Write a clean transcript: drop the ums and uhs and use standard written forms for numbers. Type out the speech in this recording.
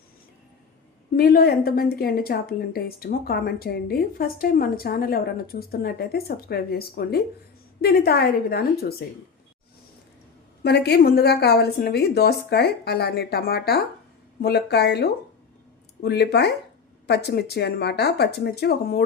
మీలో ఎంతమందికి ఎండు చేపలు అంటే ఇష్టమో కామెంట్ చేయండి. ఫస్ట్ టైం మన ఛానల్ ఎవరైనా చూస్తున్నట్టయితే సబ్స్క్రైబ్ చేసుకోండి. దీని తయారీ విధానం చూసేయండి. మనకి ముందుగా కావలసినవి దోసకాయ, అలానే టమాటా, ములక్కాయలు, ఉల్లిపాయ, పచ్చిమిర్చి అనమాట. పచ్చిమిర్చి ఒక 3.